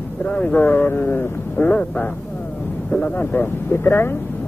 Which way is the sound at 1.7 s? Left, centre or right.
Left.